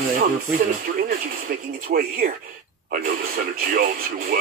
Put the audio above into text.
Some sinister energy is making its way here. I know this energy all too well.